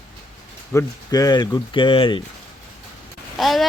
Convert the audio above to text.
Good girl, good girl.